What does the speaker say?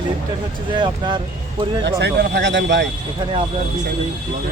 লিফটের হচ্ছে যে আপনার পরিবেশ বান্ধব। ফাঁকা দেন ভাই। এখানে আপনার।